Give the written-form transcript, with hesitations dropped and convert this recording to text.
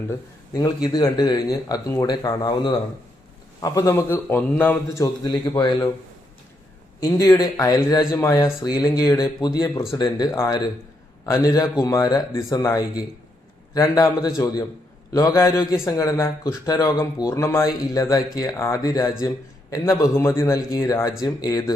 നിങ്ങൾക്ക് ഇത് കണ്ടു കഴിഞ്ഞ് അതും കൂടെ കാണാവുന്നതാണ്. അപ്പോൾ നമുക്ക് ഒന്നാമത്തെ ചോദ്യത്തിലേക്ക് പോയാലോ? ഇന്ത്യയുടെ അയൽരാജ്യമായ ശ്രീലങ്കയുടെ പുതിയ പ്രസിഡന്റ് ആര്? അനുര കുമാര ദിസനായകെ. രണ്ടാമത്തെ ചോദ്യം, ലോകാരോഗ്യ സംഘടന കുഷ്ഠരോഗം പൂർണ്ണമായി ഇല്ലാതാക്കിയ ആദ്യ രാജ്യം എന്ന ബഹുമതി നൽകിയ രാജ്യം ഏത്?